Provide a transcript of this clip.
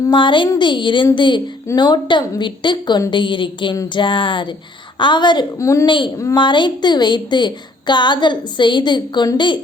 மறைந்து இருந்து நோட்டம் விட்டு கொண்டு இருக்கின்றார். அவர் முன்னை மறைத்து வைத்து காதல் செய்து கொண்டு.